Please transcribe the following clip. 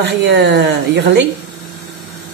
يغلي.